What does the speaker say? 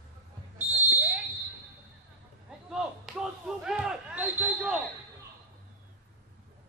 No, don't too wide! Play single!